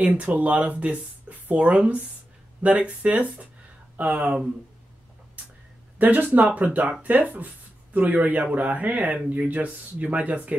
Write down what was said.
Into a lot of these forums that exist. They're just not productive through your Yaburahe, and you might just get